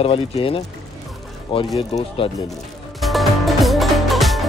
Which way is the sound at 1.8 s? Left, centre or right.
Left.